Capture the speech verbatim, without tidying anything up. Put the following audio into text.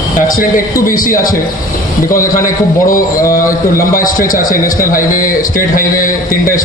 Accident একটু বেশি আছে, because এখানে খুব বড় আহ, একটু লম্বা স্ট্রেচ আছে, national highway, state highway, তিনটে।